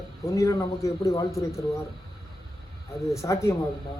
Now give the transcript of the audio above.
பொன்னீலன் நமக்கு எப்படி வாழ்த்துறை தருவார்? அது சாத்தியமாகுமா?